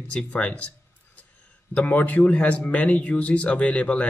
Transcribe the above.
Zip files. The module has many uses available.